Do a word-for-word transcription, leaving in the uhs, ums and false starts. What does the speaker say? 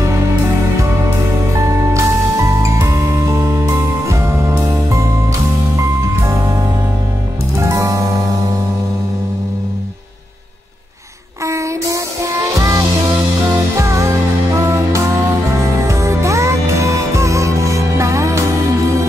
あなたのこと思うだけで毎日。